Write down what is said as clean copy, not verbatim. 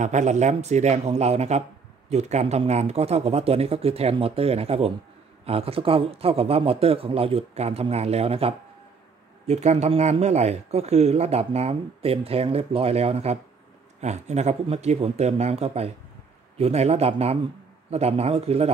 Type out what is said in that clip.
Pilot Lamp สีแดงของเรานะครับ หยุดการทำงานก็เท่ากับว่าตัวนี้ก็คือแทนมอเตอร์นะครับผม ก็เท่ากับว่ามอเตอร์ของเราหยุดการทำงานแล้วนะครับ หยุดการทำงานเมื่อไหร่ก็คือระดับน้ำเต็มแทงเรียบร้อยแล้วนะครับ นี่นะครับเมื่อกี้ผมเติมน้ำเข้าไป อยู่ในระดับน้ำก็คือระดับ